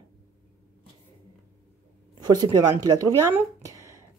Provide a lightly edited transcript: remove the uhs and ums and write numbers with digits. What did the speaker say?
Forse più avanti la troviamo.